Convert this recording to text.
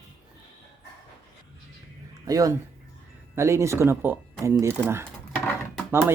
Ayun, nalinis ko na po. And dito na. Mamaya.